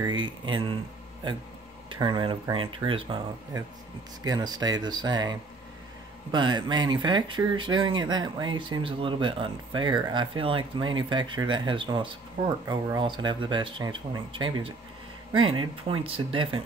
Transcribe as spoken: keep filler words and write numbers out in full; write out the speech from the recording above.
In a tournament of Gran Turismo. It's, it's gonna stay the same. But manufacturers doing it that way seems a little bit unfair. I feel like the manufacturer that has the most support overall should have the best chance of winning a championship. Granted, points should definitely